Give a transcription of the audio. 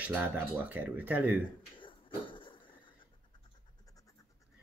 Ládából került elő.